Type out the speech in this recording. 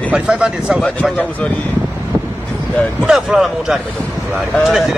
Pali 500,000 panja. Kuzoti Udavulala motani paja kuvulala? Chinachitika?